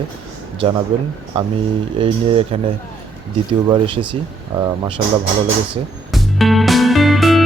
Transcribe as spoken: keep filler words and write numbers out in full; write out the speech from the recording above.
জানাবেন। আমি এই নিয়ে এখানে দ্বিতীয়বার এসেছি, মাশাআল্লাহ ভালো লেগেছে।